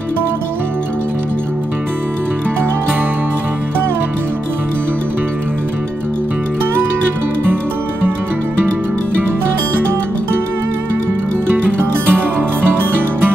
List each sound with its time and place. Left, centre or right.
11.5 s music: right